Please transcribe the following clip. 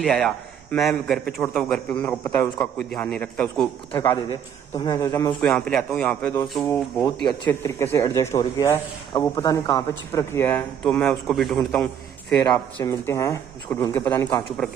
ले आया। मैं घर पे छोड़ता हूँ, घर पे मेरे को पता है उसका कोई ध्यान नहीं रखता, उसको थका देते, तो मैं सोचा मैं उसको यहाँ पे ले आता हूँ। यहाँ पे दोस्तों वो बहुत ही अच्छे तरीके से एडजस्ट हो रही है। अब वो पता नहीं कहाँ पे छिप रखी है, तो मैं उसको भी ढूंढता हूँ, फिर आपसे मिलते हैं उसको ढूंढ के, पता नहीं कहाँ छुप रखी।